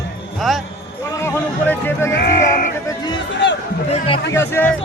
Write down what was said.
হ্যাঁ, এখন উপরে চেপে গেছি, আমি চেপেছি, ওদের কার্তিক আছে।